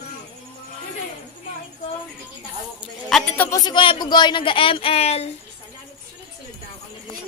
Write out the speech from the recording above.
At ito po si Kuya Bugoy nag-ML.